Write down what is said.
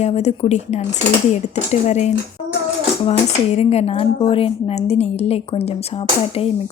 குடி, நான் செய்து எடுத்துட்டு வரேன். வாசு, இருங்க நான் போறேன். நந்தினி, இல்லை, கொஞ்சம் சாப்பாட்டை.